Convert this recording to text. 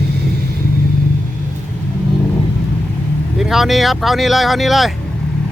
ดินเข้านี่ครับเข้านี่เลยเข้านี่เลย